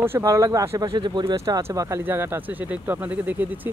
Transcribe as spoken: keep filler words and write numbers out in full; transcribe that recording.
অবশ্যই ভালো লাগবে। আশেপাশে যে পরিবেশটা আছে বা খালি জায়গাটা আছে সেটা একটু আপনাদেরকে দেখিয়ে দিচ্ছি।